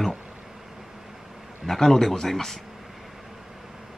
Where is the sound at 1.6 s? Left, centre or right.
Centre.